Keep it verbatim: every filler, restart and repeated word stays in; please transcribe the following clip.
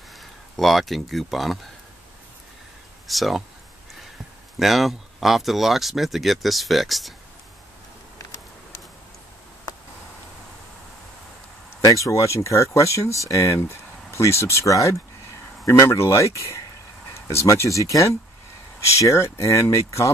Lock and goop on them. So now off to the locksmith to get this fixed. Thanks for watching Car Questions, and please subscribe. Remember to like as much as you can, share it, and make comments.